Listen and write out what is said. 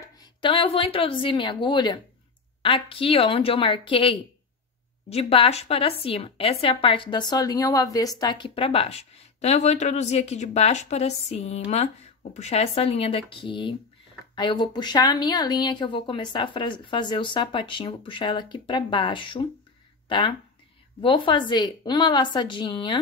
Então, eu vou introduzir minha agulha aqui, ó, onde eu marquei, de baixo para cima. Essa é a parte da solinha, o avesso tá aqui pra baixo. Então, eu vou introduzir aqui de baixo para cima, vou puxar essa linha daqui. Aí, eu vou puxar a minha linha que eu vou começar a fazer o sapatinho, vou puxar ela aqui pra baixo, tá? Vou fazer uma laçadinha.